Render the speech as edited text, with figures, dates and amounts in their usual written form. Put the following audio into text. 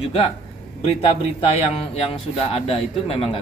Juga berita-berita yang sudah ada itu memang nggak.